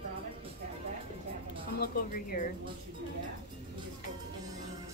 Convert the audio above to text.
Come look over here. Once you do that, you just go to any.